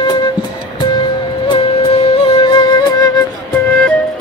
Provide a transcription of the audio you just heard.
(no speech)